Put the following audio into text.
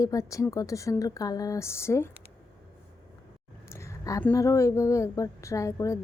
পাচ্ছেন কত সুন্দর কালার আসছে। আপনারাও এইভাবে একবার ট্রাই করে।